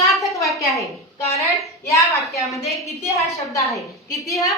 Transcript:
प्रश्नार्थक वाक्य आहे, कारण या वाक्यामध्ये किती हा शब्द आहे. किती हा.